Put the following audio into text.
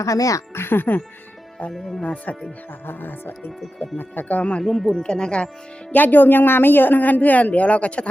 นะคะแม่ ก็เริ่มมาสวัสดีค่ะ สวัสดีทุกคนนะคะ ก็มาร่วมบุญกันนะคะ ญาติโยมยังมาไม่เยอะนะคะเพื่อน เดี๋ยวเราก็จะ